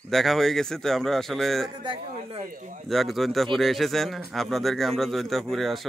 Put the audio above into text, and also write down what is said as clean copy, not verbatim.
দেখা হয়ে গেছে। তো আমরা আসলে যাক জৈন্তাপুরে এসেছেন, আপনাদেরকে আমরা জৈন্তাপুরে আসলে।